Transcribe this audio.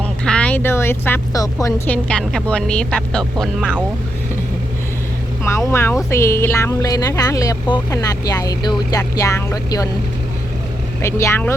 งท้ายโดยทรัพย์โสพลเช่นกันขบวนนี้ทรัพย์โสพลเหมา เหมาสี่ลำเลยนะคะ เรือโป๊ะขนาดใหญ่ดูจากยางรถยนต์ เป็นยางรถ